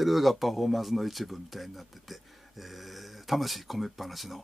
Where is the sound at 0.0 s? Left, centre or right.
Centre.